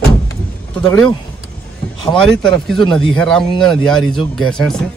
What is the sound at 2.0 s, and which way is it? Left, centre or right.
Speech, centre.